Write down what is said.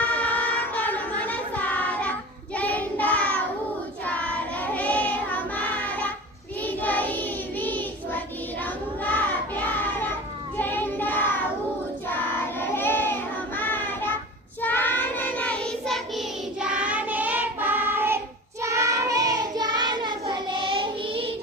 तन मन सारा, झंडा ऊंचा रहे हमारा, विजयी विश्व तिरंगा प्यारा, झंडा ऊंचा रहे हमारा। शान नहीं सकी जाने पाए, चाहे जान भले ही।